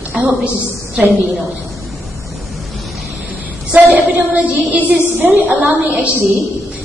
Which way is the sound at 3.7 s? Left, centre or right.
Right.